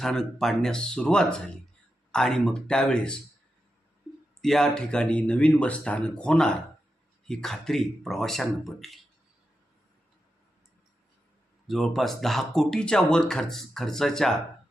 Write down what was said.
स्थानक पाडण्यास सुरुवात झाली आणि मग त्यावेळेस या ठिकाणी नवीन बसस्थानक होणार ही खात्री प्रवाशांना पटली. जवळपास 10 कोटीच्या वर खर्चाच्या.